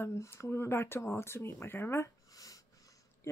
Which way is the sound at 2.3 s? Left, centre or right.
Left.